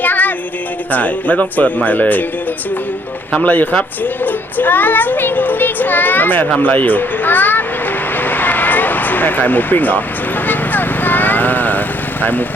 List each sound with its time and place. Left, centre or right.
0.0 s music: left
0.9 s speech: left
3.4 s a child's voice: left
8.2 s a sound: left
10.4 s vehicle: left
12.2 s speech: left